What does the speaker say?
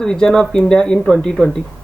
Vision of India in 2020?